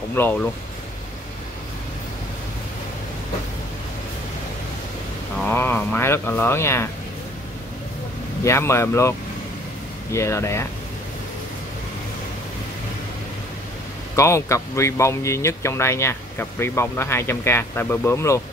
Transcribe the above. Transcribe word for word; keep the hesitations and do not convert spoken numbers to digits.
Khổng lồ luôn. Đó, máy rất là lớn nha. Giá mềm luôn. Về là đẻ. Có một cặp ri bông duy nhất trong đây nha. Cặp ri bông đó hai trăm k, tay bơ bướm luôn.